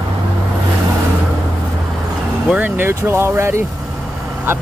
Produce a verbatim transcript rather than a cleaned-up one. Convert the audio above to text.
We're in neutral already. I've